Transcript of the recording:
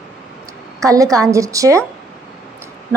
கல் காஞ்சிருச்சு.